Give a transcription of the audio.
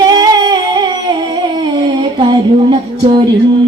കരുണ ചൊരിഞ്ഞ.